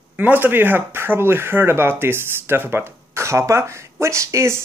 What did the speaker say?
Most of you have probably heard about this stuff about COPPA, which is